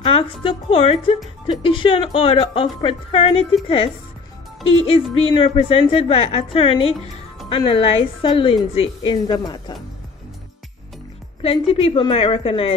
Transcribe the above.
Asked the court to issue an order of paternity test. He is being represented by attorney Annalisa Lindsay in the matter. Plenty people might recognize